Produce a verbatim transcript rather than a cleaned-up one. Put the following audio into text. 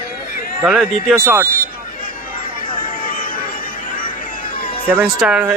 দলের দ্বিতীয় shot seven star হয়ে।